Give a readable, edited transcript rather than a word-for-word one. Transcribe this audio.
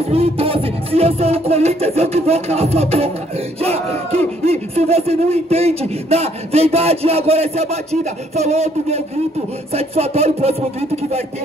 2012, se eu sou o Corinthians, eu que vou calar sua boca. Já que isso você não entende, na verdade agora essa é a batida. Falou do meu grito satisfatório, o próximo grito que vai ter.